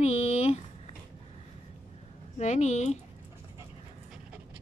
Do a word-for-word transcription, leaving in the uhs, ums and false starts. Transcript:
Lenny. Lenny.